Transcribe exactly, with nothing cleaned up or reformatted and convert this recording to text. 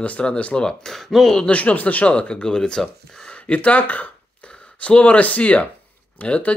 Иностранные слова. Ну, начнем сначала, как говорится. Итак, слово «Россия». Это